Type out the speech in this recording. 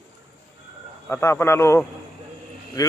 आता आपण आलो.